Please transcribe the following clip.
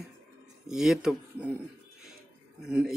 ये तो।